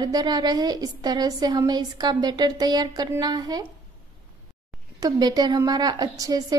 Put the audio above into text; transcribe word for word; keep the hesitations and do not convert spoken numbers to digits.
दरदरा रहे इस तरह से हमें इसका बैटर तैयार करना है। तो बैटर हमारा अच्छे से